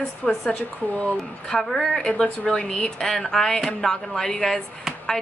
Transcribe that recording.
This was such a cool cover. It looks really neat, and I am not gonna lie to you guys, I